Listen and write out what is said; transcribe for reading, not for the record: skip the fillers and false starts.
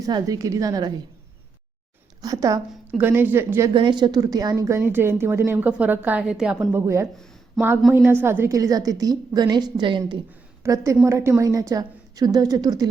साजरी केली जाणार आहे. आता गणेश चतुर्थी आणि गणेश जयंतीमध्ये नेमका फरक काय आहे ते आपण बघूयात. माघ महिन्यात साजरी केली जाते ती गणेश जयंती. प्रत्येक मराठी महिन्याच्या शुद्ध चतुर्थीला.